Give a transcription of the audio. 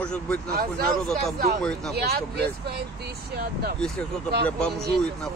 Может быть, нахуй, народа там думает, нахуй, что, блядь, 2500 отдам. Если кто-то, бля, бомжует, нахуй.